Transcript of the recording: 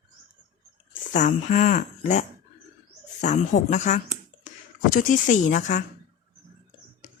35และ 36นะคะ ชุดที่4นะคะ